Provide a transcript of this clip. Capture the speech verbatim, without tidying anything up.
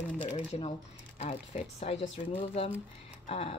In the original outfit. So I just remove them, uh,